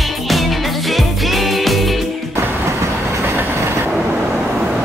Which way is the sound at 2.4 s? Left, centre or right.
Right.